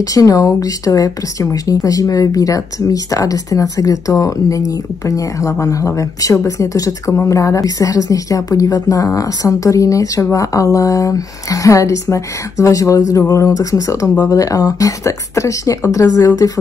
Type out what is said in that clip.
Většinou, když to je prostě možný, snažíme vybírat místa a destinace, kde to není úplně hlava na hlavě. Všeobecně to Řecko mám ráda. Bych se hrozně chtěla podívat na Santorini třeba, ale když jsme zvažovali tu dovolenou, tak jsme se o tom bavili a mě tak strašně odrazil ty.